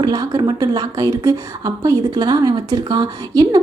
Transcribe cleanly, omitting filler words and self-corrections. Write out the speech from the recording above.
ஒரு லாக்கர் மட்டும் லாக் ஆகிருக்கு. அப்போ இதுக்குள்ள தான் அவன் வச்சுருக்கான். என்ன?